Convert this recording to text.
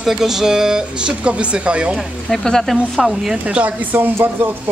Dlatego, że szybko wysychają. No i poza tym UV, nie? Też. Tak, i są bardzo odporne.